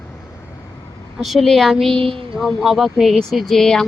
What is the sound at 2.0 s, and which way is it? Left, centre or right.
Speech, right.